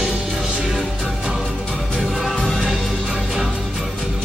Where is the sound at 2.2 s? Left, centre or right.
Centre.